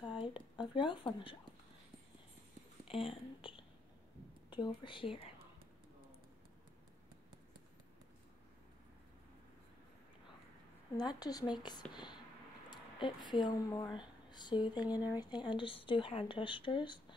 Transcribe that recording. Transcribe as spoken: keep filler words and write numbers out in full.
Side of your Elf on the Shelf and do over here. And that just makes it feel more soothing and everything. And just do hand gestures.